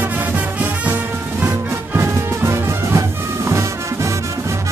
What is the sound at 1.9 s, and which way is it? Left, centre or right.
Music, right.